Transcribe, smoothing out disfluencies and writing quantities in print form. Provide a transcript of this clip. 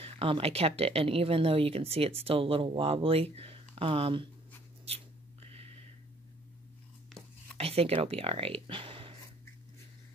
I kept it, and even though you can see it's still a little wobbly, I think it'll be all right.